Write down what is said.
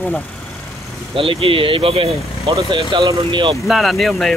না। তাহলে কি এইভাবে মোটরসাইকেল চালানোর নিয়ম? না না, নিয়ম নাই।